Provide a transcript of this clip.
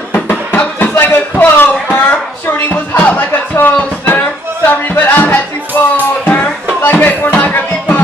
I was just like a clover. Shorty was hot like a toaster. Sorry, but I had to fold her like a pornography.